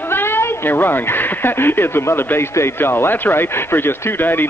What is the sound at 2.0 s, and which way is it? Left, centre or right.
Speech, left.